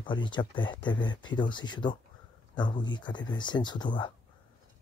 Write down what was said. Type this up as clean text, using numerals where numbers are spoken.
པར་རིས་རྐྱབ་སྦེ་དེ་སྦེ་ཕུལ་དོ་ཟེར་ཞུ་དོ། ནཱ་བུ་གིས་ག་དེ་སྦེ་གསན་ཚུགས་དོ་ག།